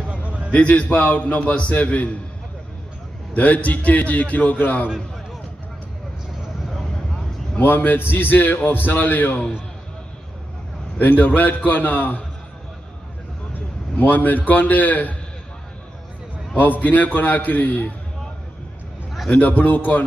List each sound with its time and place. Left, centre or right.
0.1 s a sound: right
0.5 s a man's voice: left
3.3 s a man's voice: left
7.5 s a man's voice: left
11.0 s a man's voice: left
13.9 s a man's voice: left
16.5 s a man's voice: left
19.3 s a man's voice: left